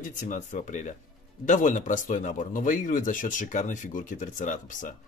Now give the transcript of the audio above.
Выйдет 17 апреля. Довольно простой набор, но выигрывает за счет шикарной фигурки Трицератопса.